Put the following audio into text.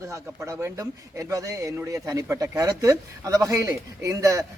பாதுகாக்கப்பட வேண்டும் என்பது என்னுடைய தனிப்பட்ட கருத்து. அந்த வகையிலே இந்த